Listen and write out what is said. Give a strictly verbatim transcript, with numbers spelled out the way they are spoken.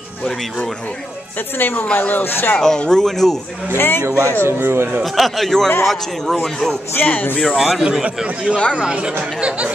What do you mean, Ruin Who? That's the name of my little show. Oh, Ruin Who. Thank You're watching Ruin Who. You are Yeah. watching Ruin Who. Yes. We are on Ruin Who. You are on Ruin Who.